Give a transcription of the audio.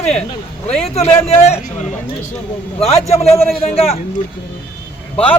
రైతు లేని రాజ్యం లేదనే విధంగా.